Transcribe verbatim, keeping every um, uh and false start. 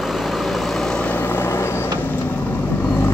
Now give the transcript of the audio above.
(no speech)